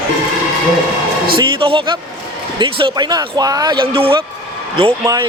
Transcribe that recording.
4-6ครับ ดิกเสิร์ฟไปหน้าขวายังอยู่ครับ ยกไม้